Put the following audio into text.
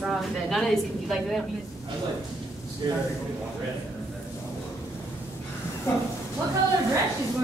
Wrong that none of these can be like they don't. I was like scared I was red. What color dress she's wearing?